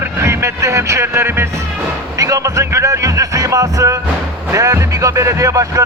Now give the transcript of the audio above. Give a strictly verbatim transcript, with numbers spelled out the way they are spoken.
Kıymetli hemşerilerimiz, Biga'mızın güler yüzlü siması, değerli Biga Belediye Başkanı.